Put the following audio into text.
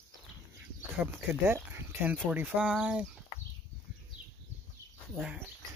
Cub Cadet, 1045. Rack.